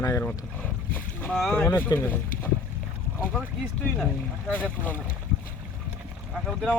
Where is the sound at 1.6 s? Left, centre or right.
Left.